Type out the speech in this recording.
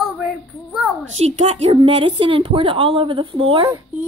Over the floor. She got your medicine and poured it all over the floor?